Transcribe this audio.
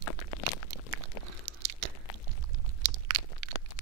(no speech)